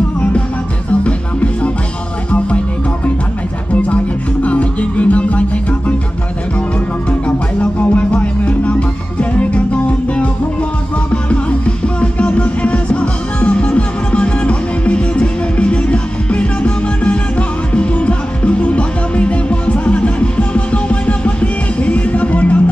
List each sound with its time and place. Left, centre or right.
1.0 s music: left
3.7 s music: left
7.8 s music: left